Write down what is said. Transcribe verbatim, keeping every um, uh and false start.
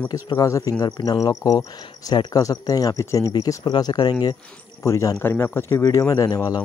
किस प्रकार से फिंगरप्रिंट अनलॉक को सेट कर सकते हैं या फिर चेंज भी किस प्रकार से करेंगे, पूरी जानकारी मैं आपको आज के वीडियो में देने वाला हूँ।